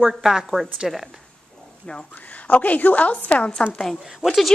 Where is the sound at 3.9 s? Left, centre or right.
Centre.